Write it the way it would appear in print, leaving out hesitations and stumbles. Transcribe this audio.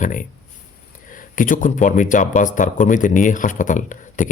কিছুক্ষণ পর মির্জা আব্বাস তার কর্মীদের নিয়ে হাসপাতাল থেকে।